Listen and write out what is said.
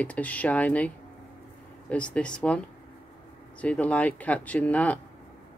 As shiny as this one. See the light catching that?